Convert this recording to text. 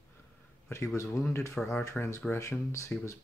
But he was wounded for our transgressions, he was